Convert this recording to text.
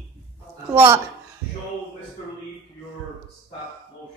What? Show Mr. Leaf your stop motion.